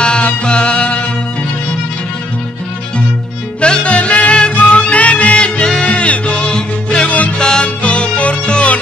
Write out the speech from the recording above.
Desde lejos me he venido preguntando por tu